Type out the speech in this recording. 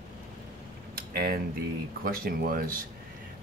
And the question was,